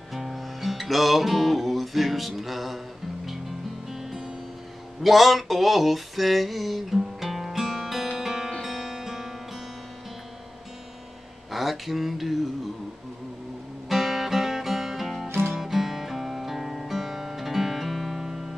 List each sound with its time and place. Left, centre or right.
0.1 s music: centre
3.9 s music: centre
5.0 s a sound: centre
8.1 s music: centre
11.5 s a sound: centre
13.8 s music: centre
15.2 s music: right
15.5 s music: centre